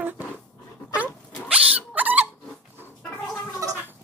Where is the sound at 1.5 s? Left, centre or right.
Centre.